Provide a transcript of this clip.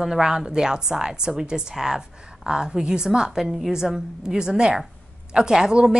On the round the outside. So we just have, we use them up and use them there. Okay, I have a little